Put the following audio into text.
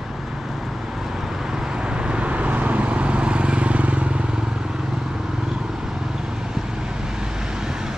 (no speech)